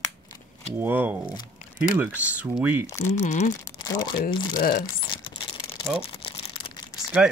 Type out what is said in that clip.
Whoa, he looks sweet. What is this? Oh, Sky.